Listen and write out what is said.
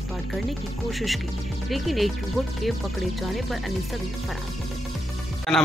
लूटपाट करने की कोशिश की, लेकिन एक युवक के पकड़े जाने पर अन्य सभी फरार हो गए।